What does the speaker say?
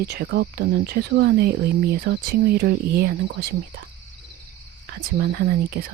죄가 없다는 최소한의 의미에서 칭의를 이해하는 것입니다. 하지만 하나님께서